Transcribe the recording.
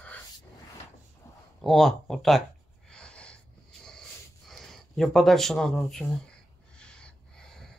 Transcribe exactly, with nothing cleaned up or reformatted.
О, вот так. Ее подальше надо вот сюда.